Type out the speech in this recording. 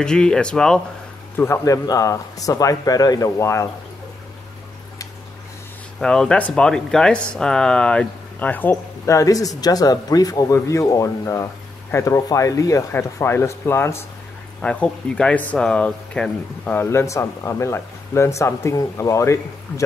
As well to help them survive better in the wild. Well, that's about it, guys. I hope this is just a brief overview on heterophylly, heterophyllous plants. I hope you guys can learn some. I mean, like learn something about it.